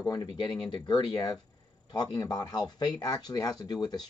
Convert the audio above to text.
We're going to be getting into Gurdjieff, talking about how fate actually has to do with the